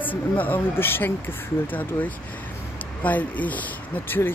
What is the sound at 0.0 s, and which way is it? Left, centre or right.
Speech, left.